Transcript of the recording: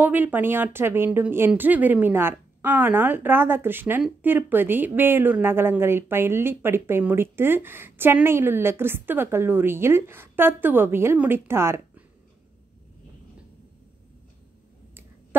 கோவில் பணியாற்ற வேண்டும் என்று விரும்பினார். ஆனால் ராதாகிருஷ்ணன் திருப்பதி, வேலூர் நகரங்களில் பள்ளி படிப்பை முடித்து சென்னையிலுள்ள கிறிஸ்துவ கல்லூரியில் தத்துவவியல் முடித்தார்.